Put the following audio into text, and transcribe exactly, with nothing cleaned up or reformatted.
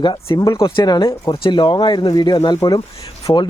Simple question ആണ്. കുറച്ച് long ആയിരുന്നു വീഡിയോ, എന്നാൽ പോലും ഫോൾഡ്.